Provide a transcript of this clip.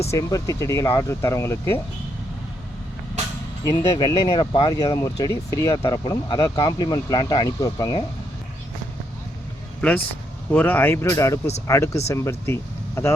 செம்பருத்தி செடிகள் ஆர்டர் தரவங்களுக்கு இந்த வெள்ளை நிற பாரிஜாதம் ஒரு செடி ஃப்ரீயாக தரப்படும். அதாவது காம்ப்ளிமெண்ட் பிளான்ட்டை அனுப்பி வைப்பாங்க. ப்ளஸ் ஒரு ஹைப்ரிட் அடுக்கு செம்பருத்தி, அதாவது.